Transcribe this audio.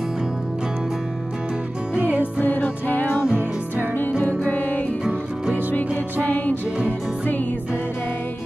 This little town is turning to gray. Wish we could change it and seize the day.